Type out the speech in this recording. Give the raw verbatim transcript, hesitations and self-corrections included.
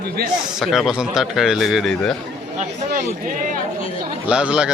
सकाळपासून ताट काढलेले गडे इथं. लाज लागा.